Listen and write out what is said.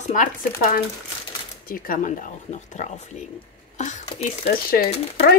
Marzipan, die kann man da auch noch drauflegen. Ach, ist das schön.